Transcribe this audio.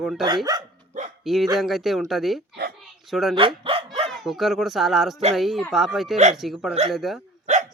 ఉంటుంది. ఈ విధంగా అయితే ఉంటుంది. చూడండి, కుక్కలు కూడా చాలా అరుస్తున్నాయి. ఈ పాప అయితే మరి సిగ్గుపడట్లేదు.